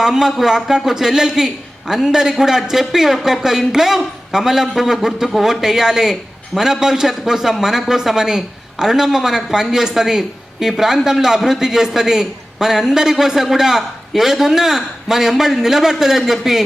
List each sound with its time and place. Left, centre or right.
0.0 s a man's voice: centre